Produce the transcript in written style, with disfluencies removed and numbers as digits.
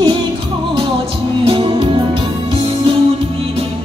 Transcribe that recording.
苦酒。